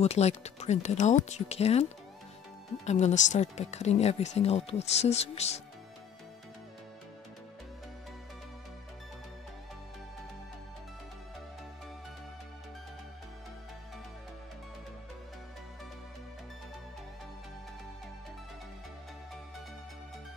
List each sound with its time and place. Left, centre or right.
0.0 s speech: centre